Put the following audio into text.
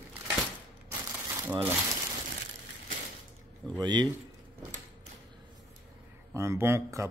Voilà. Vous voyez, un bon